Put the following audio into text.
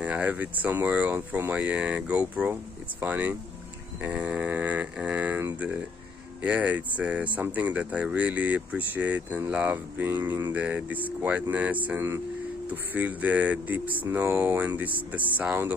I have it somewhere on from my GoPro. It's funny, and yeah, it's something that I really appreciate and love, being in this quietness and to feel the deep snow and the sound.